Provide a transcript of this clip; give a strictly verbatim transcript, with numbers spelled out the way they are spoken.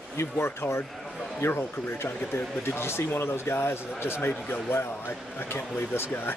You've worked hard your whole career trying to get there, but did you see one of those guys that just made you go, wow, I, I can't believe this guy?